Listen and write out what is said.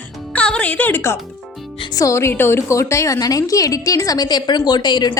Cover ചെയ്ത് എടുക്കാം. Sorry കേട്ടോ, ഒരു കോട്ടായി വന്നാണ്. എനിക്ക് എഡിറ്റ് ചെയ്യുന്ന സമയത്ത് എപ്പോഴും കോട്ടായി വരും.